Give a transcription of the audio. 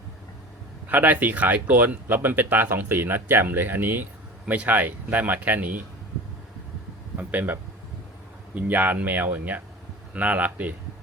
ถ้าได้สีขาวอีกตัวแล้วมันเป็นตาสองสีนะแจ่มเลย อันนี้ไม่ใช่ได้มาแค่นี้ มันเป็นแบบ วิญญาณแมวอย่างเงี้ย น่ารักดี